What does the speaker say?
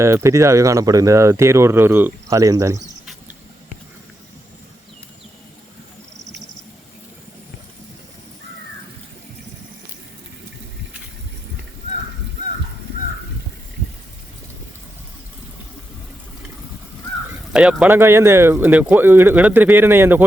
பெரிதாகவே காணப்படுகிறது. அதாவது தேர் ஓடுற ஒரு ஆலயம் தானே. ஐயா வணக்கம் ஐயா. இந்த இடத்துல பேர் என்ன? இந்த?